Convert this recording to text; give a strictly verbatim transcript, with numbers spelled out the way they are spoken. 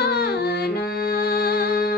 না।